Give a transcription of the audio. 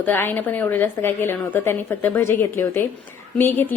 होतं. आईनं पण एवढं जास्त काय केलं नव्हतं, त्यांनी फक्त भजे घेतले होते. मी घेतली.